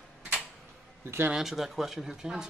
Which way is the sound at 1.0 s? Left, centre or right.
Right.